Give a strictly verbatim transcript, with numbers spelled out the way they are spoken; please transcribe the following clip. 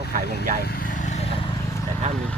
ข่ายห่วงใย นะครับแต่ถ้ามี